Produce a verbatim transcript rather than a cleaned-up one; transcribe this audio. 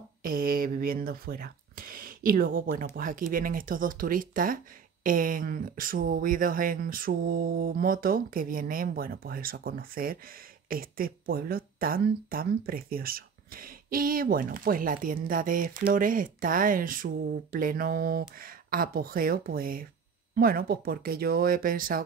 Eh, viviendo fuera. Y luego, bueno, pues aquí vienen estos dos turistas en, subidos en su moto que vienen, bueno, pues eso, a conocer este pueblo tan, tan precioso. Y bueno, pues la tienda de flores está en su pleno apogeo, pues bueno, pues porque yo he pensado